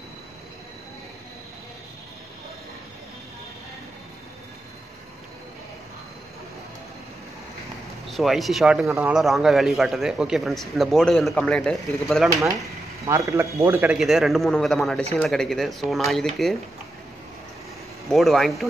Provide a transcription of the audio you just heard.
So IC ஷார்ட்டுங்கிறதுனால ராங்காக value காட்டுது. Okay friends, இந்த board வந்து கம்ப்ளைண்ட்டு. இதுக்கு பதிலாக நம்ம மார்க்கெட்டில் போர்டு கிடைக்கிது, 2-3 விதமான டிசைனில் கிடைக்கிது. ஸோ நான் இதுக்கு போர்டு வாங்கிட்டு.